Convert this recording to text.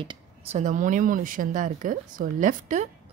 So இந்த மூணே மூணு விஷயந்தான் இருக்குது. So left.